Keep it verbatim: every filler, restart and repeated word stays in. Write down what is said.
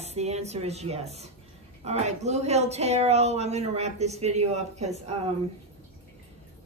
The answer is yes. All right, Blue Hill Tarot. I'm going to wrap this video up because um,